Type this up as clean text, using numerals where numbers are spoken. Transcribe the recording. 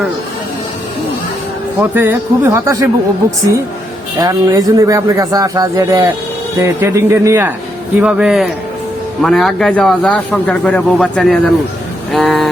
পথে খুবই হতাশে ভুগছি। এখন এই জন্যই ভাই আপনার কাছে আসা যে এটা ট্রেডিং ডে নিয়ে কিভাবে মানে আগায় যাওয়া যায়, সংসার করে বউ বাচ্চা নিয়ে যেন।